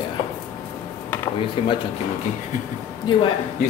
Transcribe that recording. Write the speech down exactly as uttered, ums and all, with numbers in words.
Yeah. Well, you see my chunky monkey. Do what? You